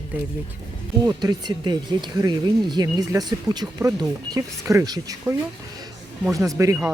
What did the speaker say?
9. По 39 гривень ємність для сипучих продуктів з кришечкою. Можна зберігати.